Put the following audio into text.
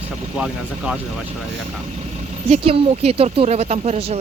Буквально за каждого человека. Які муки і тортури ви там пережили?